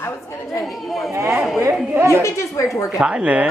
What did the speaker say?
I was going to try to get you one. Yeah, we're good. You could just wear it to work. Kylan.